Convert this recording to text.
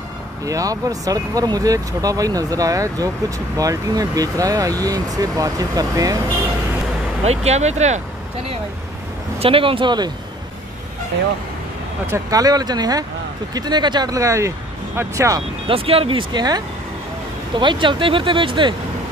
यहाँ पर सड़क पर मुझे एक छोटा भाई नजर आया है जो कुछ बाल्टी में बेच रहा है। आइए इनसे बातचीत करते हैं। भाई क्या बेच रहे हैं? चने भाई। चने कौन से वाले? अच्छा, काले वाले चने हैं। तो कितने का चार्ट लगाया ये? अच्छा, 10 के और 20 के हैं। तो भाई चलते फिरते बेचते?